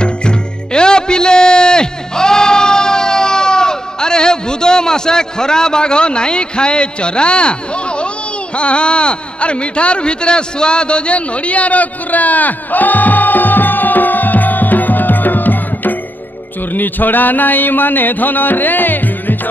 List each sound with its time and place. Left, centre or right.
0.0 s music: centre
8.5 s speech: left
16.7 s music: left